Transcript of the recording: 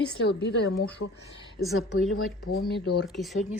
Після обіду я мушу запилювати помідорки. Сьогодні.